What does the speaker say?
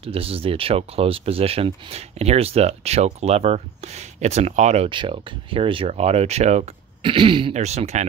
This is the choke closed position. And here's the choke lever. It's an auto choke. Here's your auto choke. There's some kind